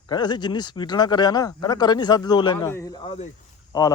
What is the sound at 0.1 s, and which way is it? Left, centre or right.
Speech, centre.